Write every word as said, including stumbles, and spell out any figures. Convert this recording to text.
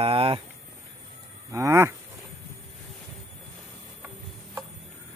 Ah.